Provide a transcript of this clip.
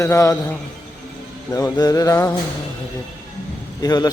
রাধা দামোদর রাধে। এ হলো।